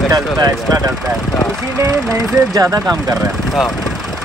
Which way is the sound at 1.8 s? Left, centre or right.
Right.